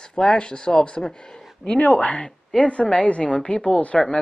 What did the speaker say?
Flash to solve some. You know, it's amazing when people start messing.